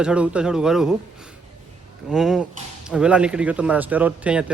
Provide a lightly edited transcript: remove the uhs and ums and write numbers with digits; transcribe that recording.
ચડું ઉતર ચડું કરું છું. હું વહેલા નીકળી ગયો તો મારા સ્ટેરોજથી અહીંયા.